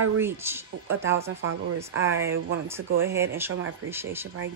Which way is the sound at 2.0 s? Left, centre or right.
Centre.